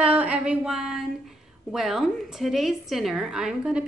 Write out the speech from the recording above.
Hello everyone. Well, today's dinner, I'm going to